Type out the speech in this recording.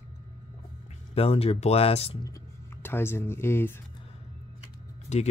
Bellinger blast ties in the eighth.